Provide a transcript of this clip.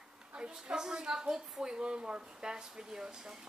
I'm just This is hopefully one of our best videos so far.